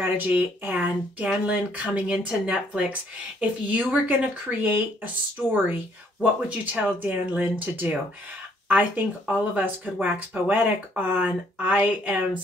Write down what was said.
Strategy and Danlin coming into Netflix. If you were going to create a story, what would you tell Danlin to do? I think all of us could wax poetic on, I am